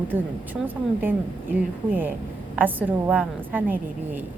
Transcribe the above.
모든 충성된 일 후에 앗수르 왕 산헤립이